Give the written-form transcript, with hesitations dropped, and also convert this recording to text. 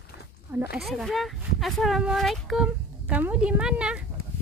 Ono Esra. Assalamualaikum. Kamu di mana?